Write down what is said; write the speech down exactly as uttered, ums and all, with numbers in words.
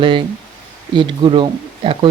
ইটগুলো একই।